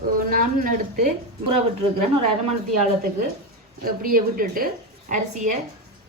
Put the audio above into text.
நான் எடுத்து ஊற விட்டுருக்கிறேன். ஒரு அரை மணி ஆழத்துக்கு அப்படியே விட்டுட்டு அரிசியை.